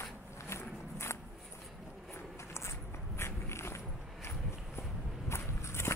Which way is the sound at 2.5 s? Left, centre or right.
Left.